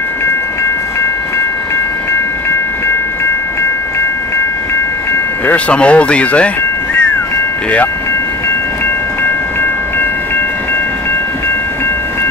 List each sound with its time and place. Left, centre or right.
5.5 s speech: centre